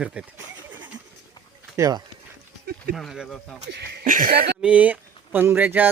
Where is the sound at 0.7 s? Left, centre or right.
Right.